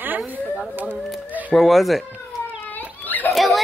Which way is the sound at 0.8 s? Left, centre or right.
Right.